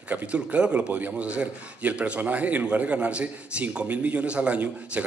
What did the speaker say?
El capítulo, claro que lo podríamos hacer. Y el personaje, en lugar de ganarse 5.000 millones al año, se